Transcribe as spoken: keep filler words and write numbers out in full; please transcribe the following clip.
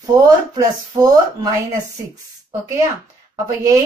Four plus four minus six. ஓகேயா? அப்ப.